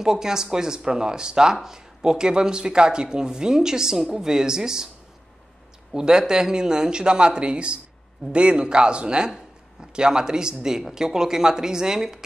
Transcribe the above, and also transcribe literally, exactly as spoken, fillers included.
Um pouquinho as coisas para nós, tá? Porque vamos ficar aqui com vinte e cinco vezes o determinante da matriz D, no caso, né? Aqui é a matriz D. Aqui eu coloquei matriz M porque